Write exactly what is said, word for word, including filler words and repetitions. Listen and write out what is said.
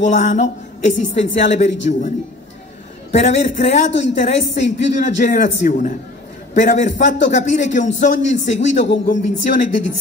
Volano esistenziale per i giovani, per aver creato interesse in più di una generazione, per aver fatto capire che un sogno inseguito con convinzione e dedizione.